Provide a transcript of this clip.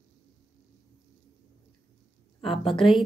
आप पक रही।